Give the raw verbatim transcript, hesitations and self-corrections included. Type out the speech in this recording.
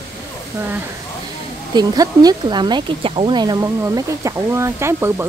Và Tiền thích nhất là mấy cái chậu này nè mọi người, mấy cái chậu trái bự bự.